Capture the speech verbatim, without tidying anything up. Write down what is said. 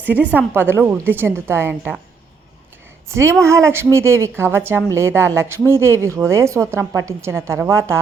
సిరి సంపదలు వృద్ధి చెందుతాయంట. శ్రీ మహాలక్ష్మీదేవి కవచం లేదా లక్ష్మీదేవి హృదయ సూత్రం పఠించిన తర్వాత.